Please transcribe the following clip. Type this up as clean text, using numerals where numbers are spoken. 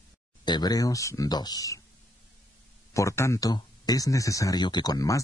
Hebreos 2. Por tanto, es necesario que con más